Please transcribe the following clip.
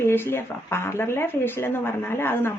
പാർലറിലെ facial എന്ന് പറഞ്ഞാൽ അത്.